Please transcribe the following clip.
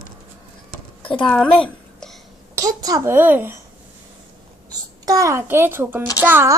그 다음에 케찹을 숟가락에 조금 짜.